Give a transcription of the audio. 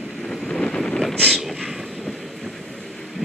עד סוף.